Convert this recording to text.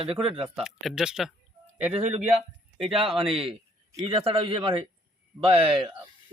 Recorded রাস্তা। অ্যাড্রেসটা? এটা হইল গিয়া এটা মানে এই রাস্তাটা হইছে মানে বা।